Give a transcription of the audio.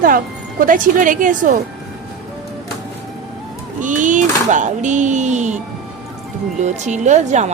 দাও, কোথায় ছিল রেখে এসো। ইস বাবরি, ধুলো ছিল জামা।